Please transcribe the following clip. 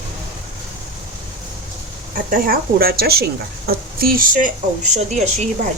आता ह्या कुडाच्या शेंगा, अतिशय औषधी अशी ही भाजी.